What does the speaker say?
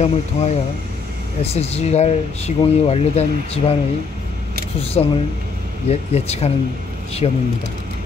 시험을 통하여 SGR 시공이 완료된 지반의 투수성을 예측하는 시험입니다.